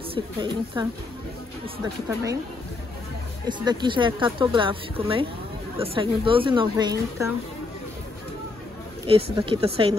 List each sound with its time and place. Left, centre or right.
0.1 s speech: centre
3.4 s speech: centre
9.0 s speech: centre